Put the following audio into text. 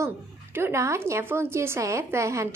Trước đó, Nhã Phương chia sẻ về hành